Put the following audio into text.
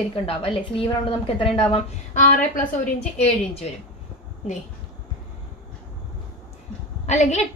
ഉണ്ടാവും അല്ലേ? Sleeve round നമുക്ക് എത്ര ഉണ്ടാവാം? 6 + 1 ഇഞ്ച് 7 ഇഞ്ച് വരും. അല്ലെങ്കിൽ.